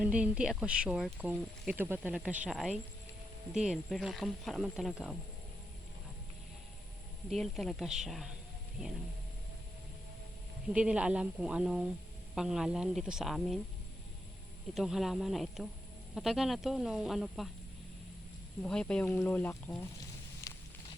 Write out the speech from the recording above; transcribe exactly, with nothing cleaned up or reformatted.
Hindi, hindi ako sure kung ito ba talaga siya ay dill. Pero kamukha naman talaga oh. Dill talaga siya. Yan oh. Hindi nila alam kung anong pangalan dito sa amin. Itong halaman na ito. Matagal na to nung ano pa. Buhay pa yung lola ko.